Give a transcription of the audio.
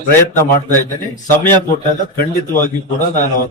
ಪ್ರಯತ್ನ ಮಾಡ್ತಾ ಇದ್ದೇನೆ. ಸಮಯ ಕೊಟ್ಟಾಗ ಖಂಡಿತವಾಗಿಯೂ ಕೂಡ ನಾನು.